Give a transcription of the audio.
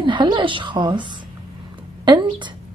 هالأشخاص أنت.